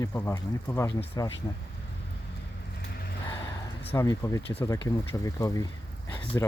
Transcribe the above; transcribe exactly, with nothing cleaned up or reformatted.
Niepoważne, niepoważne, straszne. Sami powiedzcie, co takiemu człowiekowi zrobić.